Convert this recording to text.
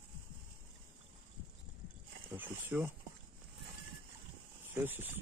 Так что все. Вся система.